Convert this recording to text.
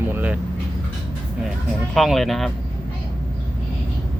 หมุนเลย นี่หมุนคล่องเลยนะครับ